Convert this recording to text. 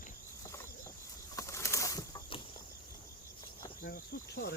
내가 수초.